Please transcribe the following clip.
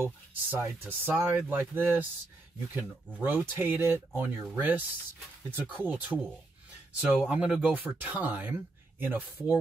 Side to side like this. You can rotate it on your wrists. It's a cool tool. So I'm going to go for time in a